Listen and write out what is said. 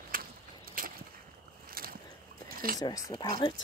There's the rest of the pallet.